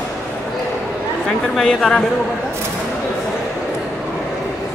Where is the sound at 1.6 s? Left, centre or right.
Centre.